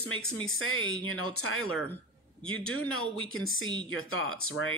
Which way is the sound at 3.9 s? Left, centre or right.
Left.